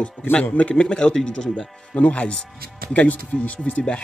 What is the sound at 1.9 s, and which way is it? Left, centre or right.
Speech, left.